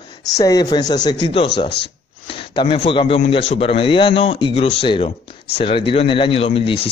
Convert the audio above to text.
6 defensas exitosas. También fue campeón mundial supermediano y crucero. Se retiró en el año 2017.